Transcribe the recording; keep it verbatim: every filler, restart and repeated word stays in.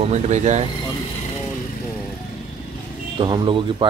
Comment भेजा है। तो हम लोगों की।